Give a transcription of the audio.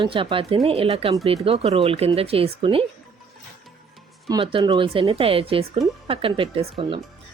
చపాతీని ఇలా కంప్లీట్గా ఒక రోల్ కింద చేసుకుని మొత్తం రోల్స్ అన్నీ తయారు చేసుకుని పక్కన పెట్టేసుకుందాం.